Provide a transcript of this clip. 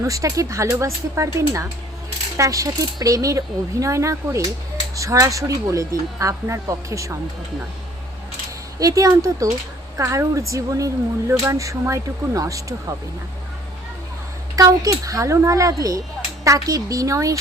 মানুষটাকে ভালোবাসতে পারবেন না, তার সাথে প্রেমের অভিনয় না করে সরাসরি বলে দিন আপনার পক্ষে সম্ভব নয়। এতে অন্তত কারোর জীবনের মূল্যবান সময়টুকু নষ্ট হবে না। কাউকে ভালো না লাগলে তাকে বিনয়ের।